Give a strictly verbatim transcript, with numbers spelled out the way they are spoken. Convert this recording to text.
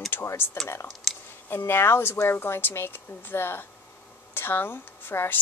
Towards the middle. And now is where we're going to make the tongue for our